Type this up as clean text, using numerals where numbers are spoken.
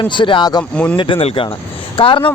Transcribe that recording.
രാഗം മുന്നിട്ട് നിൽക്കുകയാണ്. കാരണം.